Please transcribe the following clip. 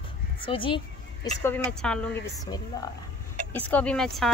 सूजी, इसको भी मैं छान लूँगी। बिस्मिल्लाह, इसको भी मैं छान।